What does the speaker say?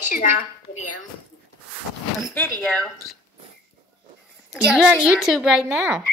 Yeah. Video. A video? You're on YouTube right now.